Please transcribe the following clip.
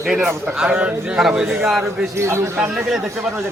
ড্রেনের অবস্থা খারাপ হয়ে যায়। সামনে গেলে দেখতে পারবেন।